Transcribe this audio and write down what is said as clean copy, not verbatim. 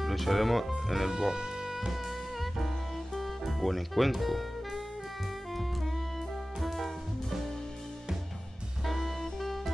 Lo echaremos en el bol o en el cuenco.